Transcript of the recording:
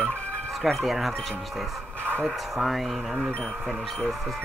Scrafty, I don't have to change this. It's fine. I'm just gonna finish this. It's